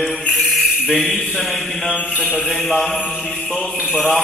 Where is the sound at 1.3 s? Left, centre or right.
Centre.